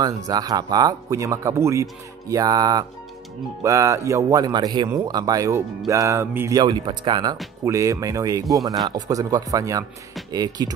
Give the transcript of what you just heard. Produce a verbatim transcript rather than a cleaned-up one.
Mwanza hapa kwenye makaburi ya uh, ya wale marehemu ambayo uh, miili yao ilipatikana kule maeneo ya Igoma, na of course amekuwa akifanya eh, kitu.